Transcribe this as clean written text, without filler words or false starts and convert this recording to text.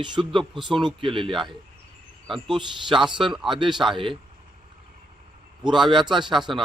शुद्ध फसवणूक केलेली आहे, कारण तो शासन आदेश आहे, पुराव्याचा शासन.